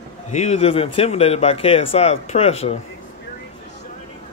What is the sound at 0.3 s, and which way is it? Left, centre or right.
A man's voice, left.